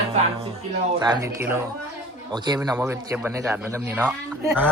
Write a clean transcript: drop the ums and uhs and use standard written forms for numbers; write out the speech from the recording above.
30 กิโล 30 กิโล โอเคพี่น้องว่าเป็นเก็บบรรยากาศมาทำนี้เนาะ